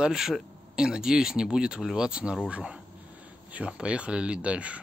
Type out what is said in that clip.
Дальше. И, надеюсь, не будет выливаться наружу. Все, поехали лить дальше.